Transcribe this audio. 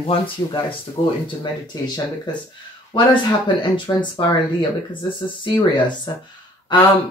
Want you guys to go into meditation because what has happened and transpired, Leo, because this is serious.